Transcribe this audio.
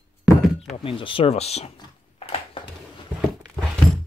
So that means a service.